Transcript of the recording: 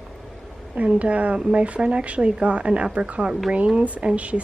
And my friend actually got an apricot rings, and she